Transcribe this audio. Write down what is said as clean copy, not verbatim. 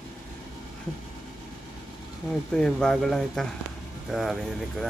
Ito yung bago lang ito. Ito, binili ko lang.